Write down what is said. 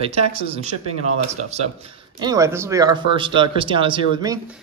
Pay taxes and shipping and all that stuff. So anyway, this will be our first, Kristianna's here with me.